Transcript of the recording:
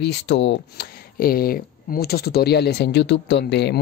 Visto muchos tutoriales en YouTube donde